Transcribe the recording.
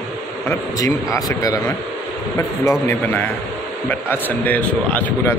मतलब जिम आ सकता था मैं, बट व्लॉग नहीं बनाया। बट आज संडे है, सो आज पूरा।